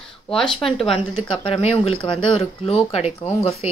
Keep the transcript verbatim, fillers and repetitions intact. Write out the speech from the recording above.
Wash பண்ணிட்டு வந்ததுக்கப்புறமே உங்களுக்கு வந்து ஒரு க்ளோ கிடைக்கும் உங்கள் ஃபே.